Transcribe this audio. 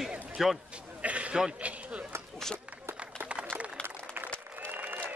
John. John.